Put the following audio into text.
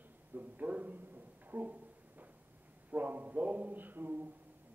The burden of proof from those who